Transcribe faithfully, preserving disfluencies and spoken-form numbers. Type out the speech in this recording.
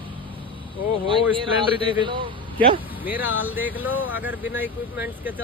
ओहो स्प्लेंडर इतनी थी क्या? मेरा हाल देख लो, अगर बिना इक्विपमेंट्स के।